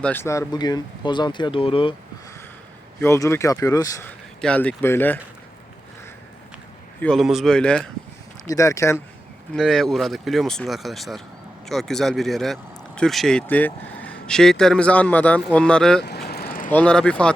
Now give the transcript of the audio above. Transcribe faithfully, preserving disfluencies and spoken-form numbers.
Arkadaşlar, bugün Pozantı'ya doğru yolculuk yapıyoruz. Geldik böyle. Yolumuz böyle. Giderken nereye uğradık biliyor musunuz arkadaşlar? Çok güzel bir yere. Türk şehitliği. Şehitlerimizi anmadan onları onlara bir Fatiha.